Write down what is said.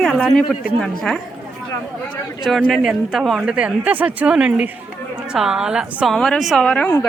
అలానే పుట్టిందంట. చూడండి ఎంత బాగుంటుంది, ఎంత స్వచ్ఛమోనండి. చాలా సోమవారం సోమవారం.